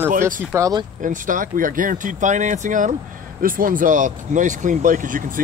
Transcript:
150 probably. In stock. We got guaranteed financing on them. This one's a nice clean bike, as you can see.